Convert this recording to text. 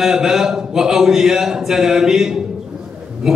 آباء وأولياء التلاميذ.